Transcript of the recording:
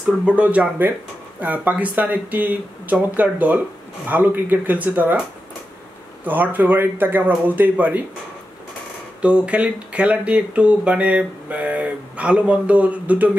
স্কোরবোর্ডও জানবেন। পাকিস্তান একটি চমৎকার দল, ভালো ক্রিকেট খেলছে তারা, তো হট ফেভারিট তাকে আমরা বলতেই পারি। তো খেলাটি একটু মানে ভালো মন্দ দুটো।